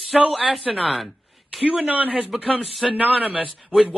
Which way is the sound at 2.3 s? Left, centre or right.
Centre.